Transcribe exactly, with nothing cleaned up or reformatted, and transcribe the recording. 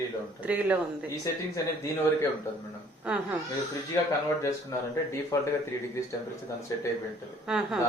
త్రీలో ఉంటుంది. త్రీలో ఉంది. ఈ సెట్టింగ్స్ అనేవి దీని వరకే ఉంటుంది మేడం. ఆహా. మీరు ఫ్రిడ్జ్ గా కన్వర్ట్ చేసుకున్నారంటే డిఫాల్ట్ గా three degrees temperature దాన్ని సెట్ అయిపోయి ఉంటుంది. ఆహా.